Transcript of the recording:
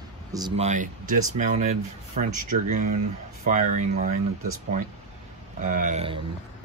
This is my dismounted French Dragoon firing line at this point.